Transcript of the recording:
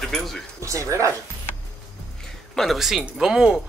De benzer. Isso é verdade. Mano, assim, vamos.